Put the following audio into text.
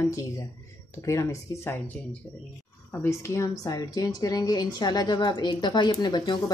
चीज़ है। तो फिर हम इसकी साइड चेंज करेंगे। अब इसकी हम साइड चेंज करेंगे। इंशाल्लाह जब आप एक दफ़ा ही अपने बच्चों को।